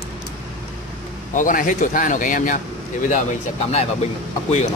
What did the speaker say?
Thôi, con này hết chuột than rồi các anh em nhá. Thì bây giờ mình sẽ cắm lại vào bình ắc quy của nó.